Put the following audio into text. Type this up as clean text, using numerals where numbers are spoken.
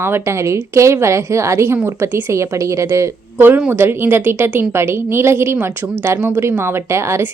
மாவட்டங்களில் கேழ்வரகு அதிகம் உற்பத்தி செய்யப்படுகிறது. கொள்முதல் இந்த திட்டத்தின்படி நீலகிரி மற்றும் தர்மபுரி மாவட்ட அரிசி.